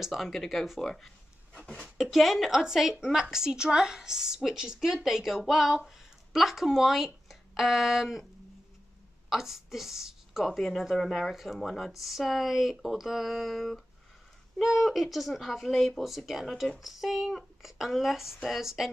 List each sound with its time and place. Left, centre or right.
0.0 s speech: centre
2.0 s a woman's voice: centre
7.2 s a sound: centre
9.3 s a woman's voice: centre